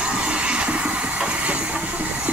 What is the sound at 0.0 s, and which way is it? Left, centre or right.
Train, centre.